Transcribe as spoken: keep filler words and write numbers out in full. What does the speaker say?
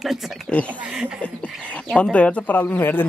अन्त हेर्छ, प्रब्लम हेर्दैन।